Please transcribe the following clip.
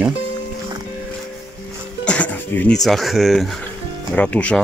W piwnicach ratusza.